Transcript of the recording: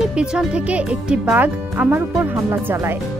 পিছন থেকে একটি বাঘ আমার উপর হামলা চালায়।